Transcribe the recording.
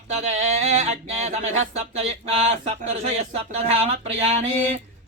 తదే అగ్నే సమిధः సప్తజిహ్వాः సప్తర్షయः సప్తధామ ప్రియాణి.